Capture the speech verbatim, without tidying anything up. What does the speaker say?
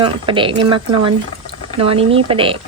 ปลาแดกนี่มักนอน นอนนี่มีปลาแดก